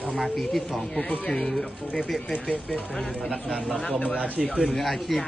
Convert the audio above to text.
พอมาปีที่สองปุ๊บก็คือเป๊ะเป๊ะเป๊ะเป๊ะเป๊ะไปเลย พนักงานเราก็มืออาชีพขึ้น มืออาชีพ